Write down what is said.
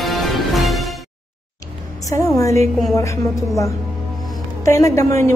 Salaamaaleykum wa rahmatullah. Tey nag dama ñëw.